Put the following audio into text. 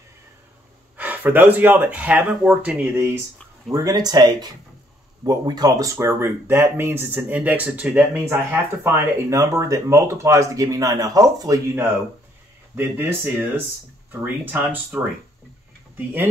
For those of y'all that haven't worked any of these, we're going to take what we call the square root. That means it's an index of 2. That means I have to find a number that multiplies to give me 9. Now, hopefully you know that this is 3 times 3. The